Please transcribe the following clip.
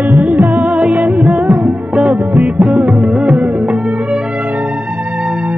ಎಲ್ಲ ಎನ್ನ ತಬ್ಬಿಕೋ.